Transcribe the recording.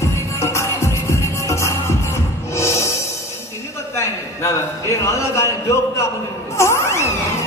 ಇಲ್ಲಿ ಗೊತ್ತಾಯ್ತು. ಈ ರೋಗ ಜೋಕ್.